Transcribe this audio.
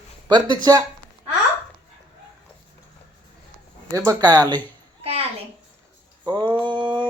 प्रतीक्षा, हे बघ काय आलंय. काय आले? ओ.